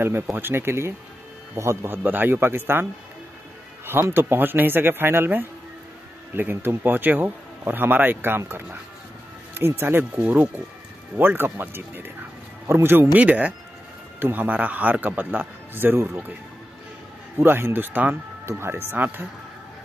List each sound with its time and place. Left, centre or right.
0.4 s speech: right
2.0 s speech: right
17.4 s speech: right